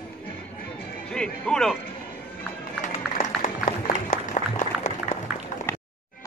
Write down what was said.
Sì, duro.